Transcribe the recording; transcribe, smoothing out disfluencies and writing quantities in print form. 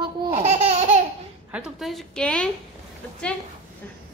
하고 발톱도 해줄게. 그치?